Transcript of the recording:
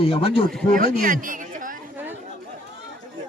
วันหยุดครูไม่มี